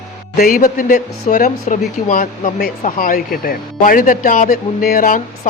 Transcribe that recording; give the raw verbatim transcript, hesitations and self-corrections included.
ദൈവത്തിന്റെ സ്വരം ശ്രവിക്കുവാൻ നമ്മെ സഹായിക്കട്ടെ. വഴിതെറ്റാതെ മുന്നേറാൻ.